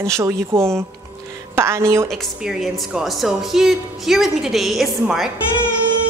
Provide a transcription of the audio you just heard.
And show you kung paano yung experience ko. So here with me today is Mark.